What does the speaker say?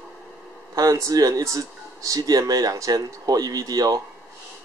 它能支援一支 CDMA 2000或 EVDO。